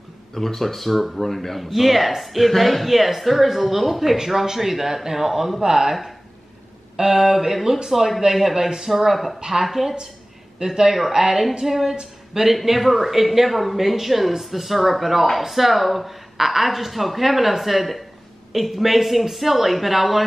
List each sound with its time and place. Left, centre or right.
0.3 s a man's voice: centre
7.0 s a man's voice: centre
8.9 s a man's voice: centre
11.9 s speech: right
12.6 s speech: centre